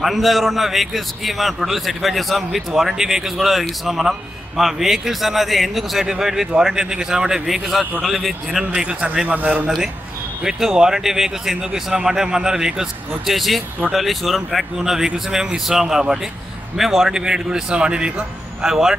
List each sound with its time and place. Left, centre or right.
0.0 s a man's voice: centre
8.7 s a man's voice: right
10.4 s a man's voice: centre